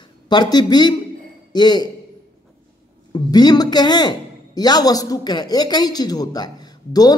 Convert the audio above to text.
प्रतिबिंब ये बिंब कहें या वस्तु कहें, एक ही चीज होता है।